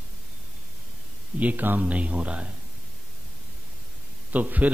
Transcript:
ये काम नहीं हो रहा है। तो फिर।